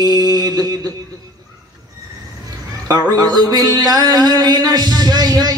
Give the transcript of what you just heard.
أعوذ بالله من الشيطان.